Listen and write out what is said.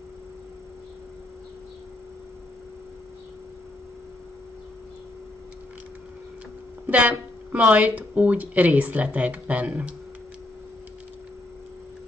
De majd úgy részletekben.